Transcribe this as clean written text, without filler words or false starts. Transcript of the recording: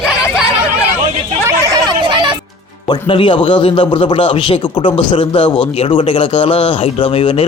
ಒಟ್ಟಿನಲ್ಲಿ ಅಪಘಾತದಿಂದ ಮೃತಪಟ್ಟ ಅಭಿಷೇಕ್ ಕುಟುಂಬಸ್ಥರಿಂದ 1-2 ಗಂಟೆಗಳ ಕಾಲ ಹೈಡ್ರಾಮಾ.